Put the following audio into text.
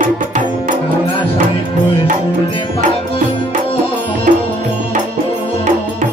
কালাসাই কয় শুন রে পাগল।